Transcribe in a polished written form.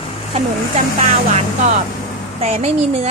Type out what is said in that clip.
ขนุนจำปาหวานกรอบ แต่ไม่มีเนื้อ